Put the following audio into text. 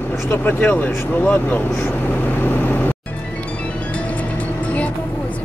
Ну что поделаешь, ну ладно уж. И о погоде.